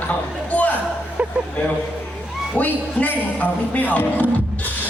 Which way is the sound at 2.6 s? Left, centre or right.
Left.